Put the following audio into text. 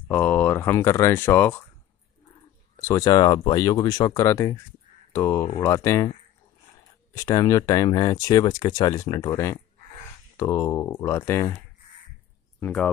और हम कर रहे हैं शौक़, सोचा आप भाइयों को भी शौक़ कराते हैं तो उड़ाते हैं। इस टाइम जो टाइम है 6:40 हो रहे हैं, तो उड़ाते हैं। उनका।